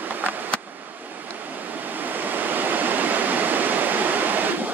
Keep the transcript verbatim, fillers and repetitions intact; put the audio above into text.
(no speech)